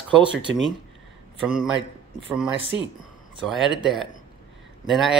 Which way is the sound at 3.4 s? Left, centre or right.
Centre.